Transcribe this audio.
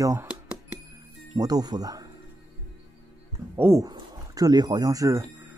要磨豆腐的。哦，这里好像是。